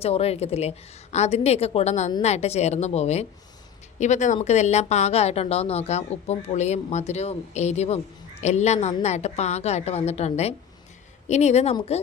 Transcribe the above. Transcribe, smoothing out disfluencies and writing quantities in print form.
ചോറ് കഴിക്കത്തില്ലേ, അതിന്റെയൊക്കെ കൂടെ നന്നായിട്ട് ചേർന്ന് പോവേ. ഇപ്പോഴത്തെ നമുക്കിതെല്ലാം പാകമായിട്ടുണ്ടോ എന്ന് നോക്കാം. ഉപ്പും പുളിയും മധുരവും എരിവും എല്ലാം നന്നായിട്ട് പാകമായിട്ട് വന്നിട്ടുണ്ട്. ഇനി ഇത് നമുക്ക്